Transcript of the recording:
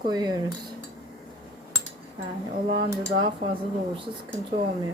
Koyuyoruz. Yani olağanca daha fazla da olursa sıkıntı olmuyor.